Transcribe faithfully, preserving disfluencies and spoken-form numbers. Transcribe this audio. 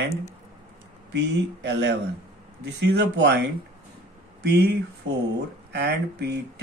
And P eleven. This is a point P four and P ten.